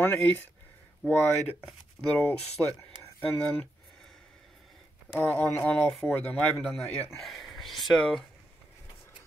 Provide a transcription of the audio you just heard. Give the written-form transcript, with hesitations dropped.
1/8 wide little slit, and then on all four of them. I haven't done that yet. So.